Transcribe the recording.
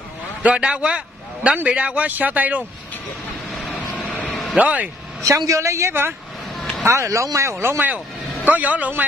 Rồi đau quá, đánh bị đau quá, xoa tay luôn. Rồi, xong chưa lấy dép hả? À, lộn mèo, lộn mèo. Có võ lộn mèo.